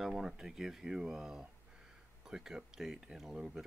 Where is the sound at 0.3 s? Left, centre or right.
Centre.